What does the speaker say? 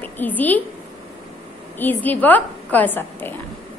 Easily work कर सकते हैं।